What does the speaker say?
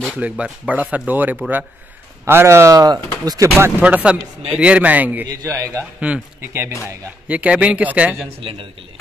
देख लो एक बार, बड़ा सा डोर है पूरा। और उसके बाद थोड़ा सा रियर में आएंगे। ये जो आएगा, ये कैबिन आएगा। ये कैबिन किसका है? ऑक्सीजन सिलेंडर के लिए।